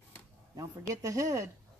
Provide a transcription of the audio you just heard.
Don't forget the hood.